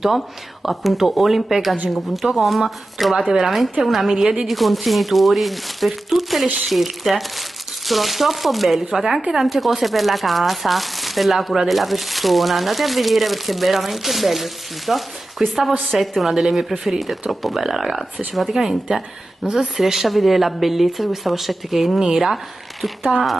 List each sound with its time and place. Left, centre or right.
0.7 s speech: centre
15.7 s a woman's voice: right
16.0 s speech: centre